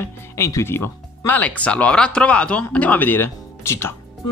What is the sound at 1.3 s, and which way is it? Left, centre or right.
Speech, centre.